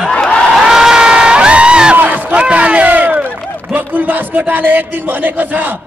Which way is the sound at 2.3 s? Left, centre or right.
Right.